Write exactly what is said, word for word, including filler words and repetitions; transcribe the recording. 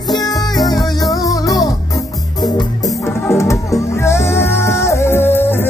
Yeah, yeah, yeah, yeah, yeah.